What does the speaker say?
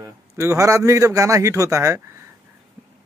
क्योंकि हर आदमी की जब गाना हिट होता है।